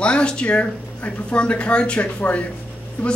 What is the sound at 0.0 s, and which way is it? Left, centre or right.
Speech, centre.